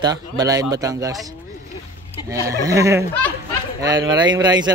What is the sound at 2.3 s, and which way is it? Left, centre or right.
Speech, centre.